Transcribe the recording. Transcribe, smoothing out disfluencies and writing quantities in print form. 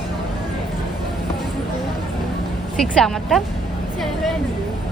సిక్సా మొత్తం?